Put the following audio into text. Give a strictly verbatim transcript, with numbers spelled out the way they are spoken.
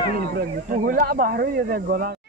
ପୁହୁଲା ବାହାରୁ ଗଲା।